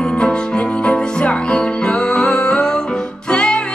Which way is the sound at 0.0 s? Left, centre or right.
Centre.